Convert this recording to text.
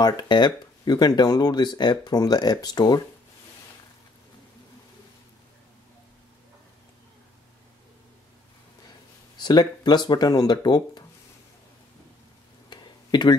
App. You can download this app from the App Store. Select plus button on the top. It will